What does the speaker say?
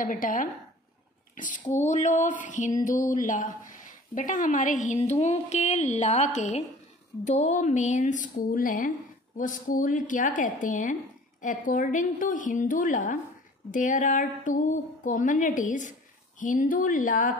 बेटा school of Hindu law. बेटा हमारे हिंदुओं के लॉ के दो मेन स्कूल हैं। वो स्कूल क्या कहते हैं? According to Hindu law there are two communities. Hindu law.